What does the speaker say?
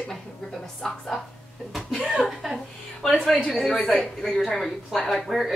Ripping my socks off. Well, it's funny too, because you always like you were talking about, you plan, like where.